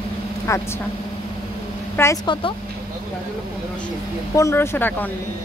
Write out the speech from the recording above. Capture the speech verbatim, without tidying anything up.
আচ্ছা, প্রাইস কত? পনেরোশো টাকা অনলি।